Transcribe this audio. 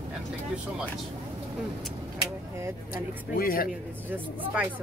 And thank you so much. Go ahead and explain to me this just spice.